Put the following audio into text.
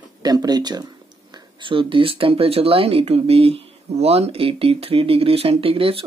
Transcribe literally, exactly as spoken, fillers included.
temperature. So this temperature line, it will be one eighty-three degree centigrade.